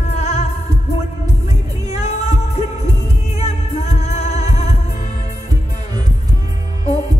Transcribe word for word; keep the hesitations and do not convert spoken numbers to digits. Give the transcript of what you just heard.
หุ่นไม่เพลียวขึ้นเคียงพา อบ